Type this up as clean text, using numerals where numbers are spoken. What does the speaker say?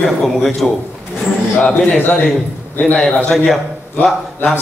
Việc của một người chủ, bên này gia đình, bên này là doanh nghiệp, đúng không ạ? Làm.